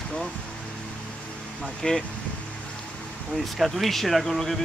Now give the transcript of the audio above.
Ma che scaturisce da quello che vi